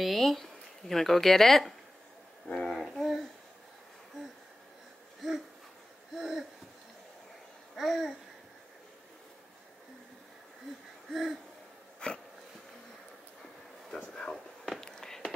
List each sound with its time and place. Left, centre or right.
0.0 s speech: centre
2.9 s speech: centre
6.1 s speech: centre
7.7 s babbling: centre
11.1 s hoot: centre
12.0 s dog: centre
13.9 s a sound: centre
14.3 s whispering: centre